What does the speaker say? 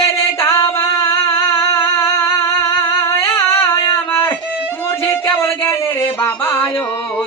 রে গাবা আমার মুর্শিদ কেবল জ্ঞানের বাবা।